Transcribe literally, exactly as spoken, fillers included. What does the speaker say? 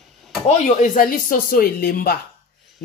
Oyo ezali soso elemba.